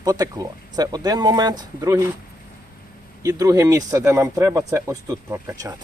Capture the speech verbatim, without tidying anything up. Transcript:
Потекло. Це один момент, другий. І друге місце, де нам треба, це ось тут прокачати.